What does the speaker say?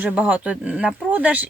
Багато на продаж.